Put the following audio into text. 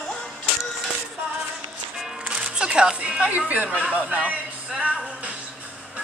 So Kelsey, how are you feeling right about now?